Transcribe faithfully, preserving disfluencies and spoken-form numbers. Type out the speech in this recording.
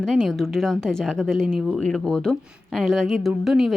ಅಂದರೆ ನೀವು ದುಡ್ಡಿಡೋವಂಥ ಜಾಗದಲ್ಲಿ ನೀವು ಇಡ್ಬೋದು. ನಾನು ಹೇಳಿದಾಗೆ ದುಡ್ಡು ನೀವು.